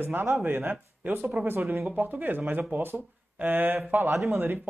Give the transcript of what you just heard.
Nada a ver, né? Eu sou professor de língua portuguesa, mas eu posso falar de maneira